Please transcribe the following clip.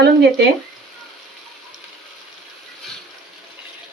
घालून घेते.